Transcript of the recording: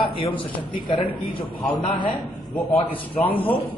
एवं सशक्तिकरण की जो भावना है वो और स्ट्रांग हो।